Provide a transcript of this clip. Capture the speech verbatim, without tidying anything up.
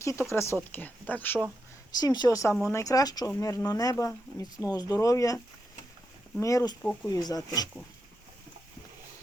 Такі то красотки. Так що всім всього самого найкращого, мирного неба, міцного здоров'я, миру, спокою і затишку.